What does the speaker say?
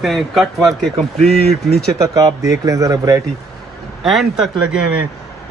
हैं cut work के complete नीचे तक आप देख लें ज़रा वैरायटी एंड तक लगे हुए हैं।